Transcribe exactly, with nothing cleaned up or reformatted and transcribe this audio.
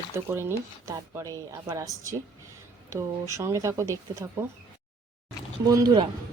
সেদ্ধ করে নিই, তারপরে আবার আসছি। তো সঙ্গে থাকো, দেখতে থাকো বন্ধুরা।